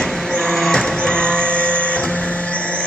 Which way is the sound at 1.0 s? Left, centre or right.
Centre.